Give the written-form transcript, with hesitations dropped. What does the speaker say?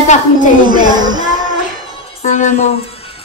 Par contre, elle est belle. Hein, maman.